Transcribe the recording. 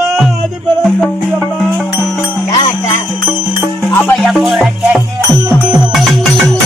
அது பராசக்தி அம்மா. அபயபுர கேட்டு.